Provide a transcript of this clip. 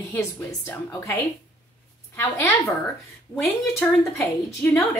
His wisdom, okay? However, when you turn the page, you notice